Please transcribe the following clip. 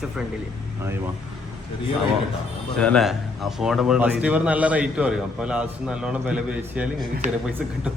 ഫ്രണ്ടിൽ. അല്ലേ, affordable. First ഇവർ നല്ല റേറ്റ് പറയും. അപ്പൊ ലാസ്റ്റ് നല്ലോണം വില പേശിയാൽ നിങ്ങൾക്ക് ചെറിയ പൈസ കിട്ടും.